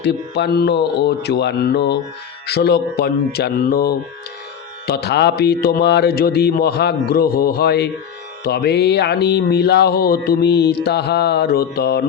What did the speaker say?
53 ও 54, শ্লোক 55। তথাপি তোমার যদি মহাগ্রহ হয়, তবে আনি মিলাহ তুমি তাহার তন।